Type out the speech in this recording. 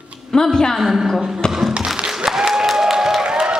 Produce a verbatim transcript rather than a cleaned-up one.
Маб'яненко.